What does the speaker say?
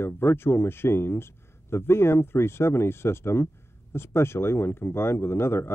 Of virtual machines, the VM370 system, especially when combined with another